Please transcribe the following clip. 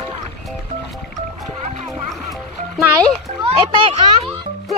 ไหน ไอ้เป็กอะ